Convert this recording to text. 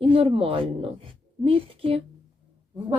І нормально. Нитки. В